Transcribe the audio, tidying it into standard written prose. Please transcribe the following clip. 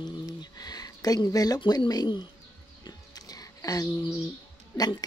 Kênh Vlog Nguyễn Minh. Đăng ký.